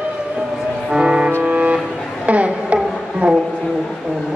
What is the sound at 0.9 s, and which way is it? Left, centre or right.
Music, centre.